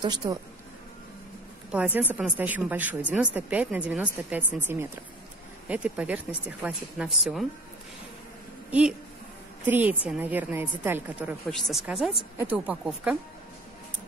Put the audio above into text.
То, что полотенце по-настоящему большое, 95 на 95 сантиметров. Этой поверхности хватит на все. И третья, наверное, деталь, которую хочется сказать, это упаковка.